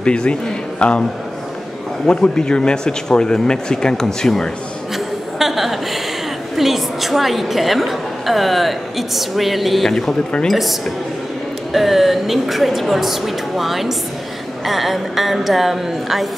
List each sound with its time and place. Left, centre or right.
0.0 s a man's voice: left
2.0 s speech: centre
4.9 s chuckle: centre
6.5 s a woman's voice: centre
9.8 s speech: centre
10.5 s a woman's voice: centre